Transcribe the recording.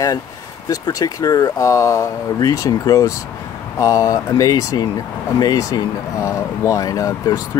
And this particular region grows amazing, amazing wine. There's three.